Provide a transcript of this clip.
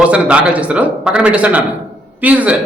పోస్టర్ని దాఖలు చేస్తారో పక్కన పెట్టేశాడు అన్నారు, తీసేశారు.